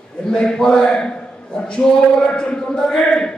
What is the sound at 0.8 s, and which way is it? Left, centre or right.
Chant, left.